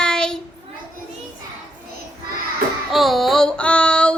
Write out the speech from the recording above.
ઔ ઔ.